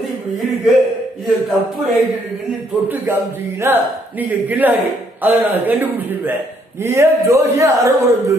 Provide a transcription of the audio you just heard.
இப்படி இருக்கு, இது தப்பு ரைட் இருக்குன்னு தொட்டு காமிச்சீங்கன்னா நீங்க கில்லாடி, அதை நான் கண்டுபிடிச்சிருவேன். நீ ஏன் ஜோசியா அறகுறை?